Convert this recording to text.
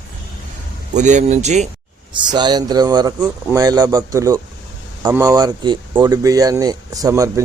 ఉదయం నుంచి సాయంత్రం వరకు మహిళా భక్తులు అమ్మవారికి ఓడి బియ్యాన్ని సమర్పించారు.